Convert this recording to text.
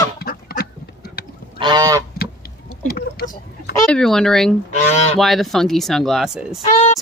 If you're wondering why the funky sunglasses.